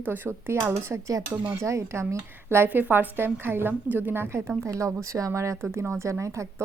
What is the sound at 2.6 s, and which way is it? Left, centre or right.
A woman's voice, right.